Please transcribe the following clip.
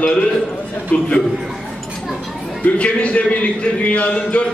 Kutluyorum. Ülkemizle birlikte dünyanın dört